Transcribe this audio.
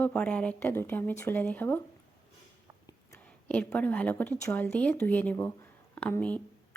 পরে আরেকটা, দুটো আমি ছুলে দেখাবো। এরপরে ভালো করে জল দিয়ে ধুয়ে নেব আমি।